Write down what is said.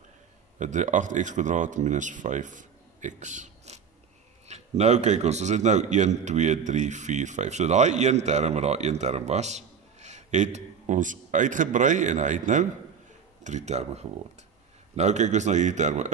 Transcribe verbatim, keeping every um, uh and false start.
agt x kwadraat minus vyf x. Nou kyk ons, ons het nou een, twee, drie, vier, vyf. So daai een term wat daar een term was, het ons uitgebrei en hy het nou drie terme geword. Nou kyk ons na hierdie terme.